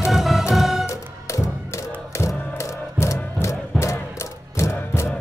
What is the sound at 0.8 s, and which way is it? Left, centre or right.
Music, left.